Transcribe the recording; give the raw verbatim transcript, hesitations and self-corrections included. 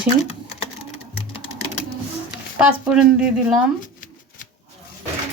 পাঁচফোড়ন দিয়ে দিলাম।